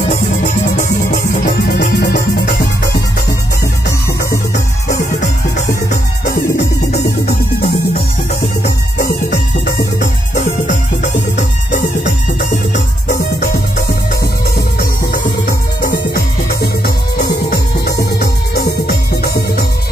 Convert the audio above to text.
(no speech)